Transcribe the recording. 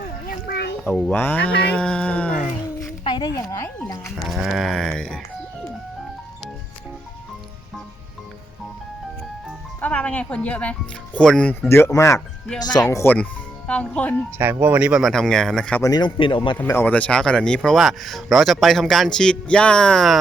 เอาว้าว ไปได้ยังไงน้ ไป ำป้าปาเป็นไงคนเยอะไหม คนเยอะมาก เยอะมาก สองคน สองคน ใช่เพราะว่าวันนี้วันมาทำงานนะครับ วันนี้ต้องปีนออกมาทำไมออกมาแต่เช้าขนาดนี้ เพราะว่าเราจะไปทำการฉีดยา